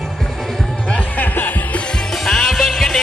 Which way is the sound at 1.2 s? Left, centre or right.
Left.